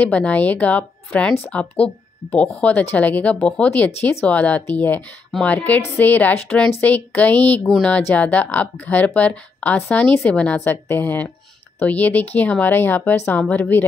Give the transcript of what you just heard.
बनाइएगा फ्रेंड्स, आपको बहुत अच्छा लगेगा, बहुत ही अच्छी स्वाद आती है। मार्केट से, रेस्टोरेंट से कई गुना ज़्यादा आप घर पर आसानी से बना सकते हैं। तो ये देखिए हमारा यहाँ पर सांभर भी।